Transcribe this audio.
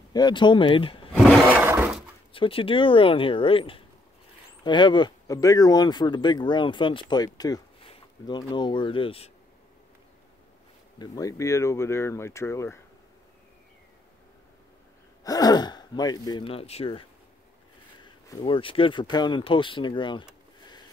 Yeah, it's homemade. It's what you do around here, right? I have a bigger one for the big round fence pipe too. I don't know where it is. It might be it over there in my trailer. Might be, I'm not sure. It works good for pounding posts in the ground.